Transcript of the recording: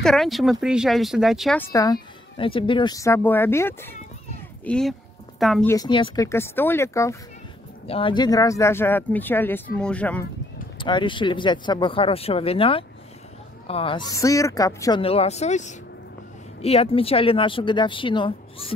Раньше мы приезжали сюда часто. Знаете, берешь с собой обед, и там есть несколько столиков. Один раз даже отмечали с мужем, решили взять с собой хорошего вина, сыр, копченый лосось. И отмечали нашу годовщину.